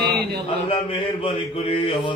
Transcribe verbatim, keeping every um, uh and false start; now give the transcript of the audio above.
আল্লাহ মেহেরবানি করে আমাদের।